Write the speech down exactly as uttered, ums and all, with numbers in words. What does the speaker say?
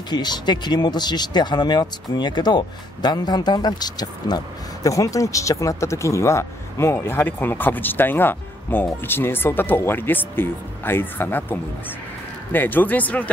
して切り戻しして花芽はつくんやけど、だんだんだんだんちっちゃくなる。で、本当にちっちゃくなった時にはもうやはりこの株自体がもう一年草だと終わりですっていう合図かなと思います。で、上手にすると。